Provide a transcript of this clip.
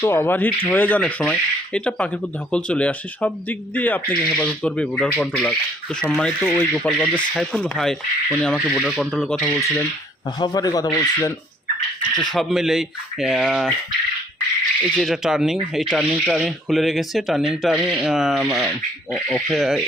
Overheat হয়ে যায় অনেক সময়, এটা পাখির উপর ধকল চলে আসে। সব দিক দিয়ে আপনাকে হেফাজত করবে বোর্ডার কন্ট্রোলার। তো সম্মানিত ওই গোপালগঞ্জের সাইফুল ভাই, উনি আমাকে বোর্ডার কন্ট্রোলের কথা বলছিলেন, হপারের কথা বলছিলেন। তো সব মিলেই এই যে এটা টার্নিং, এই টার্নিংটা আমি খুলে রেখেছি। টার্নিংটা আমি ওকে।